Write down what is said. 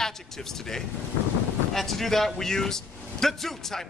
Adjectives today. And to do that, we use the do type.